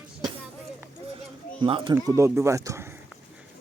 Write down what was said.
В напрямку до бювету.